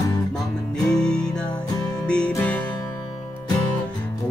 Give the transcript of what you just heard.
မမနေနိုင်ပေမဲ့။